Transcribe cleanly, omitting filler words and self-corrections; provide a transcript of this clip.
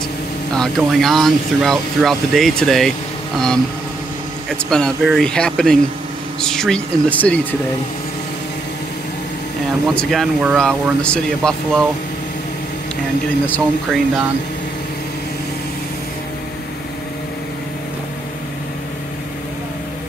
Going on throughout the day today. It's been a very happening street in the city today. And once again, we're in the city of Buffalo and getting this home craned on.